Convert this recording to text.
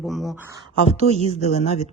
Авто їздили на